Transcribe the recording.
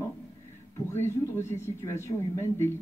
pour résoudre ces situations humaines délicates.